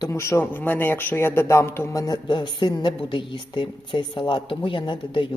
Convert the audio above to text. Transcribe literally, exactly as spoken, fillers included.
Тому що в мене, якщо я додам, то в мене син не буде їсти цей салат, тому я не додаю.